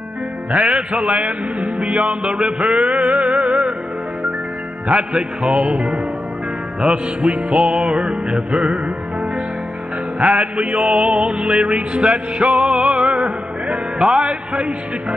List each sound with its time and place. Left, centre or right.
0.5 s speech: right
0.7 s music: right
1.2 s music: right
5.1 s music: right
10.2 s music: right
11.6 s music: right
12.0 s music: right
12.7 s music: right